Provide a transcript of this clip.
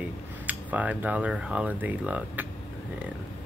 $5 holiday luck, and